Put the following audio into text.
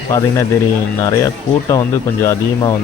பார்த்தீங்கன்னா தெரியும், நிறையா கூட்டம் வந்து கொஞ்சம் அதிகமாக வந்து.